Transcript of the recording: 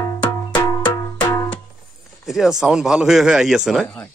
এতিয়া চাউণ্ড ভাল হৈ হৈ আহি আছে নহয়? হয়।